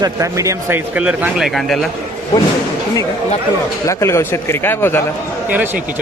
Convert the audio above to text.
शकता, medium size, colour चांगला आहे कांद्याला. कोण शेतकरी तुम्ही का? लाखलगाव शेतकरी. काय भाव झाला? 1341.